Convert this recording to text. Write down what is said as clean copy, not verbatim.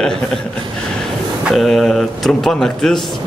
Trumpa naktis.